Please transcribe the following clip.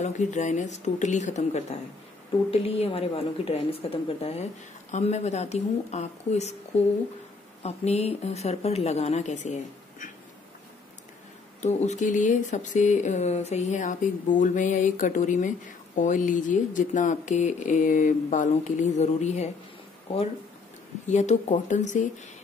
बालों की dryness totally ख़त्म करता है। टोटली ये हमारे बालों की ड्राइनेस ख़त्म करता है। अब मैं बताती हूँ आपको इसको अपने सर पर लगाना कैसे है। तो उसके लिए सबसे सही है आप एक बोल में या एक कटोरी में ऑयल लीजिए जितना आपके बालों के लिए ज़रूरी है, और या तो कॉटन से।